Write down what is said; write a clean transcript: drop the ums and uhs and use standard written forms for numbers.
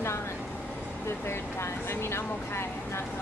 Not the third time. I mean, I'm okay. I'm not.